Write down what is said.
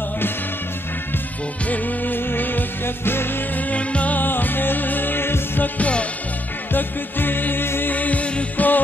वो मिल के फिर ना मिल सका, तकदीर को।